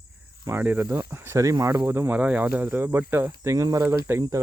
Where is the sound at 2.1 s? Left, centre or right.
Centre; by 4.5 s right.